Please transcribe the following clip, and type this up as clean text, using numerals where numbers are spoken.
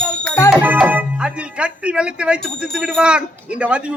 அதில் கட்டி வெளுத்து வைத்து புசித்து விடுவான் இந்த வதி.